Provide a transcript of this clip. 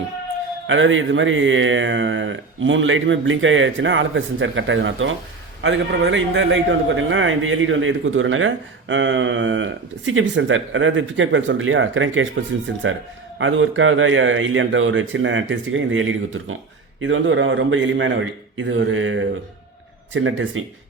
அதாவது இது மாதிரி மூணு லைட்டுமே பிளிங்க் ஆகியாச்சுன்னா ஆல்பா சென்சார் கரெக்டாக அர்த்தம். அதுக்கப்புறம் பார்த்தீங்கன்னா இந்த லைட் வந்து பார்த்தீங்கன்னா இந்த எல்இடி வந்து எதுக்கு கொடுத்துருனாக்கா சிகேபி சென்சார், அதாவது பிக்கப் சொல்கிறோம் இல்லையா, crank cash position sensor, அது ஒர்க் ஆகுதா இல்லையான்ற ஒரு சின்ன டெஸ்ட்டுக்கு இந்த எல்இடி கொடுத்துருக்கோம். இது வந்து ஒரு ரொம்ப எளிமையான வழி. இது ஒரு சின்ன டெஸ்டிங்.